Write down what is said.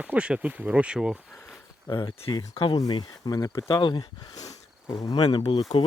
Також я тут вирощував ці кавуни. Мене питали. У мене були.